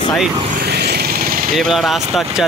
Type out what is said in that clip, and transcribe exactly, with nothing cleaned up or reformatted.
Side ये वाला रास्ता अच्छा।